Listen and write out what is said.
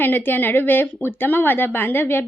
ಹೆಂಡತಿಯ ನಡುವೆ ಉತ್ತಮವಾದ ಬಾಂಧವ್ಯ.